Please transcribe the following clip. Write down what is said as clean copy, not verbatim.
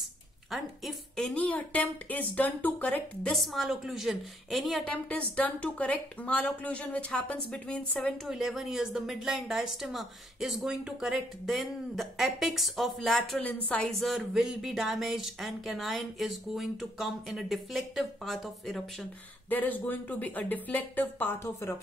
And if any attempt is done to correct this malocclusion, any attempt is done to correct malocclusion which happens between 7 to 11 years, the midline diastema is going to correct, then the apex of lateral incisor will be damaged and canine is going to come in a deflective path of eruption. There is going to be a deflective path of eruption.